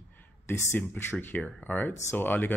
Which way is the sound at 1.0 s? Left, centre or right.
Left.